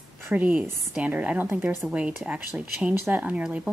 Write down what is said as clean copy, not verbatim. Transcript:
Pretty standard. I don't think there's a way to actually change that on your label.